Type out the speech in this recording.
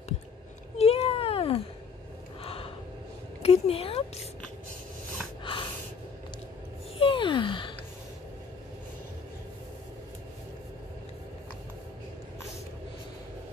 Yeah. Good naps? Yeah.